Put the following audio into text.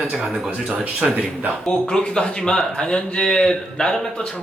가는 것을 저는 추천해드립니다. 뭐 그렇기도 하지만 다년제 나름의 또